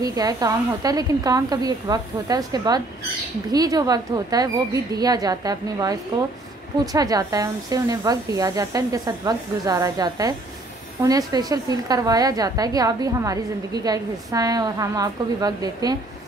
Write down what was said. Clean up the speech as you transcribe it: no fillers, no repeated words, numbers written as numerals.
ठीक है, काम होता है, लेकिन काम का भी एक वक्त होता है, उसके बाद भी जो वक्त होता है वो भी दिया जाता है। अपनी वाइफ को पूछा जाता है, उनसे उन्हें वक्त दिया जाता है, उनके साथ वक्त गुजारा जाता है, उन्हें स्पेशल फील करवाया जाता है कि आप भी हमारी ज़िंदगी का एक हिस्सा हैं और हम आपको भी वक्त देते हैं।